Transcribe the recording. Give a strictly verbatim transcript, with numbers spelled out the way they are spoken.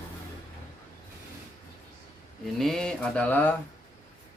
Ini adalah.